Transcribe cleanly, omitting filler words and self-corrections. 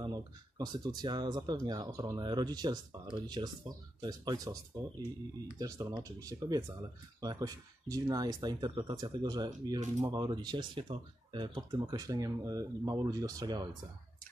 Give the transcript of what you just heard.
No, konstytucja zapewnia ochronę rodzicielstwa. Rodzicielstwo to jest ojcostwo i też strona oczywiście kobieca, ale to jakoś dziwna jest ta interpretacja tego, że jeżeli mowa o rodzicielstwie, to pod tym określeniem mało ludzi dostrzega ojca.